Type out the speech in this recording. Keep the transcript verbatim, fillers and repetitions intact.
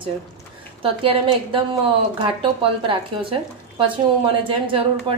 તો અત્યારે મેં એકદમ ઘાટો પલ્પ રાખ્યો છે. પછી હું મને જેમ જરૂર પડે.